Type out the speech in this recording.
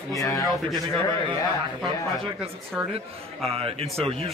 Was, you know, beginning of a hackathon project as it started. And so usually.